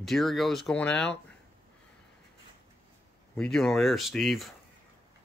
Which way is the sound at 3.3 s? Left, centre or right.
Centre.